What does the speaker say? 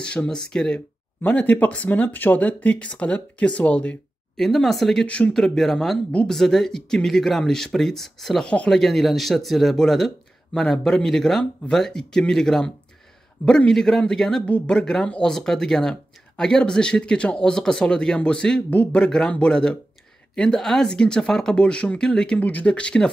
Kesishimiz kerak. Mana tepa qismini pichoqda tekis qilib kesib oldik. Endi men sizlarga tushuntirib beraman. Bu bizada 2 milligramli shprits. Sizlar xohlaganinglarni ishlatsanglar bo'ladi. Mana 1 milligram va 2 milligram. 1 milligram degani bu 1 gram oziqa degani. Agar biz shetgacha oziqa soladigan bo'lsak, bu 1 gram bo'ladi. Endi ozgincha farqi bo'lishi mumkin, lekin bu juda kichkina.